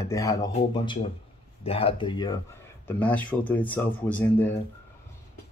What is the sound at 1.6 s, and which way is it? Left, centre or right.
Speech, centre.